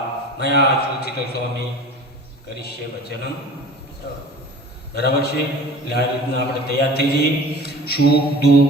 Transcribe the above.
મયા ચૂથિતો સ્વામી કરીષ્ય વચનમ. બરાબર છે? એટલે આ રીતના આપણે તૈયાર થઈ જઈએ. સુખ દુઃખ.